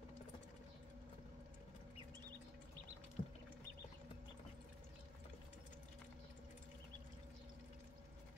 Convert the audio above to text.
(no speech)